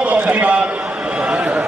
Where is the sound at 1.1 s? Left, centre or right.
Right.